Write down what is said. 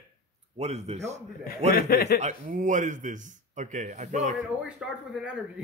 What is this? Don't do that. What is this? What is this? Okay, I feel like it always starts with an energy.